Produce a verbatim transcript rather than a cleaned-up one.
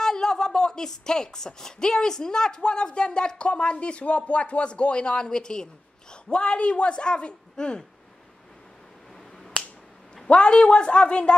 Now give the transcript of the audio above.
I love about this text, there is not one of them that come and disrupt what was going on with him. While he was having, mm, while he was having that